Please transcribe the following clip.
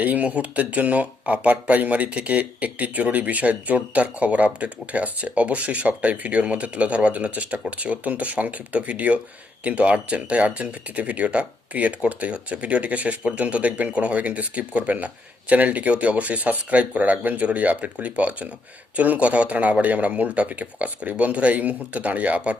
এই মুহূর্তের জন্য আপার প্রাইমারি থেকে একটি জরুরি বিষয়ে জোরদার খবর আপডেট উঠে আসছে। অবশ্যই সবটাই ভিডিওর মধ্যে তুলে ধরবার জন্য চেষ্টা করছি। অত্যন্ত সংক্ষিপ্ত ভিডিও কিন্তু আর্জেন্ট, তাই আর্জেন্ট ভিত্তিতে ভিডিওটা ক্রিয়েট করতেই হচ্ছে। ভিডিওটিকে শেষ পর্যন্ত দেখবেন, কোনোভাবে কিন্তু স্কিপ করবেন না। চ্যানেলটিকে অতি অবশ্যই সাবস্ক্রাইব করে রাখবেন জরুরি আপডেটগুলি পাওয়ার জন্য। চলুন, কথাবার্তা না বাড়িয়ে আমরা মূল টপিকে ফোকাস করি। বন্ধুরা, এই মুহূর্তে দাঁড়িয়ে আপার